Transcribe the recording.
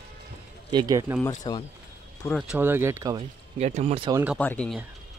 ये gate number 7, पूरा 14 gate का भाई, गेट नंबर 7 का पार्किंग है।